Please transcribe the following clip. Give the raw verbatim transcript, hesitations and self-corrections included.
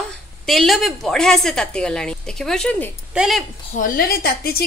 ତେଲ ବି ବଢିଆ ସେ ତାତିଗଲାଣି, ଦେଖିପାରୁଛନ୍ତି? ତାହେଲେ ଭଲରେ ତାତିଛି।